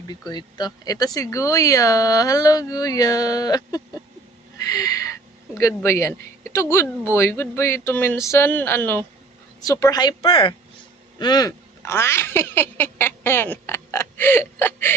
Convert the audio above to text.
Ko ito. Ito si Guya. Hello, Guya. Good boy yan. Ito good boy. Good boy ito minsan, ano, super hyper.